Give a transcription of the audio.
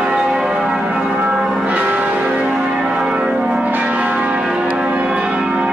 (no speech)